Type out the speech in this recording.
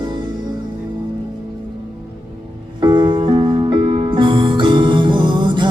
무거운.